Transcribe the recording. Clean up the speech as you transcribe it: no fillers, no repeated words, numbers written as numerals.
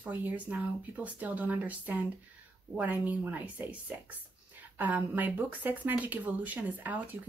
For years now, people still don't understand what I mean when I say sex. My book, Sex Magic Evolution, is out. You can